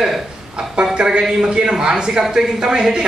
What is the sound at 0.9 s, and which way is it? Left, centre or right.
A man's voice, right.